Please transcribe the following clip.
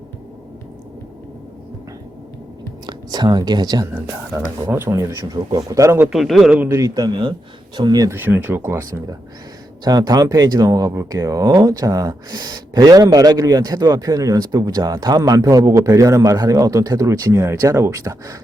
상하게 하지 않는다라는 거 정리해 두시면 좋을 것 같고, 다른 것들도 여러분들이 있다면 정리해 두시면 좋을 것 같습니다. 자, 다음 페이지 넘어가 볼게요. 자, 배려하는 말하기를 위한 태도와 표현을 연습해 보자. 다음 만평을 보고 배려하는 말을 하려면 어떤 태도를 지녀야 할지 알아봅시다.